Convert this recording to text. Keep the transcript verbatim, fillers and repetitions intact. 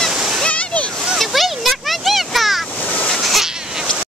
Daddy, the wind knocked my pants off.